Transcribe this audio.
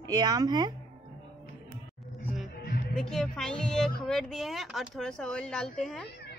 ये आम है। देखिए फाइनली ये खवेट दिए हैं और थोड़ा सा ऑयल डालते हैं।